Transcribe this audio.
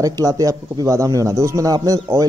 Direct लाते आपको कभी बादाम नहीं बनाते। उसमें ना आपने ऑयल।